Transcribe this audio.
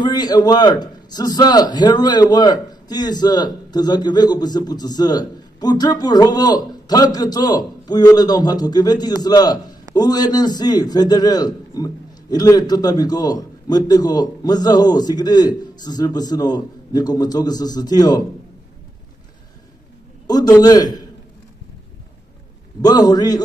Bravery Award, süsa Hero Award thi sü thüza küveko püsü pu tsüsü. Pu thrü pu rhovo tha kütso pu yolü no mhatho küve thi küsü la, UNC Federal ile krütamiko mütüko müza ho sikidi süsü püsü no niko mütso küsü sü thiyo. U dole ba hori.